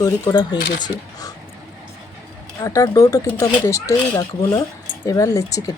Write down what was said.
তৈরি করা হয়ে গেছে। আটার ডোটা কিন্তু আমি রেস্টে রাখবো না। এবার লেচি কেটে।